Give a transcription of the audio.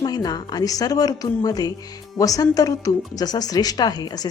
महिना आणि सर्व ऋतूंमध्ये वसंत ऋतू जसा श्रेष्ठ आहे असे.